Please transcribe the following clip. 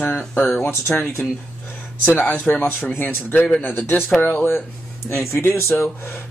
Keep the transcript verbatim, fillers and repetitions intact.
Or once a turn, you can send an Ice Barrier monster from your hand to the graveyard and the discard outlet. And if you do so,